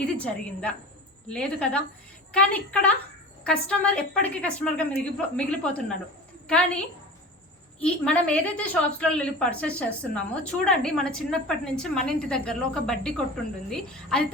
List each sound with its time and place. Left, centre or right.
0.0 s a woman's voice: centre